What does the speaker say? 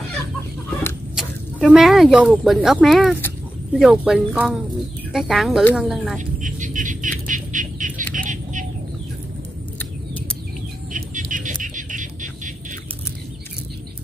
Cái mé vô lục bình ớt mé, vô lục bình con cái cạn bự hơn con này.